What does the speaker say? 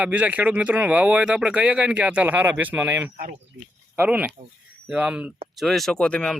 બીજા ખેડૂત મિત્રોને વાવવો હોય તો આપણે કહીએ કઈ ને કે આ તલ હારા ભીષ્માના એમ. સારું. સારું ને? જો આમ જોઈ શકો તમે આમ.